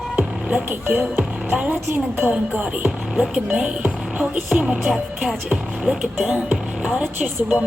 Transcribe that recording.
Look at you, 빨라지는 걸음걸이. Look at me, 호기심을 자극하지. Look at them, 알아챌 수 없는.